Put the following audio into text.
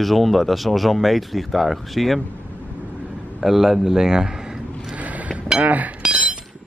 Zonde, dat is zo'n meetvliegtuig. Zie je hem? Ellendelingen.